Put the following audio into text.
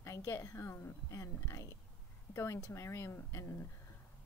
I get home and I go into my room and